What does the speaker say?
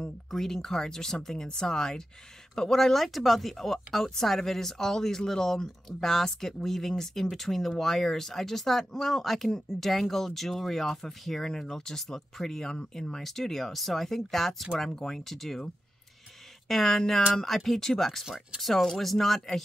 greeting cards or something inside. But what I liked about the outside of it is all these little basket weavings in between the wires. I just thought, well, I can dangle jewelry off of here and it'll just look pretty in my studio. So I think that's what I'm going to do. And I paid $2 for it. So it was not a